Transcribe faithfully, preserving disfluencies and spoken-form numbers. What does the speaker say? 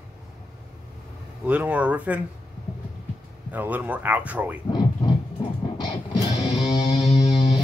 A little more riffing and a little more outro-y.